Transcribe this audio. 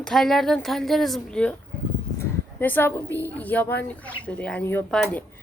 Tellerden tellere zıplıyor. Mesela bu bir yabani kuştur, yani yabani.